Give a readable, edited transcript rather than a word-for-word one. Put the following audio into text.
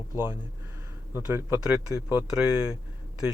Плані. Ну, то по 3.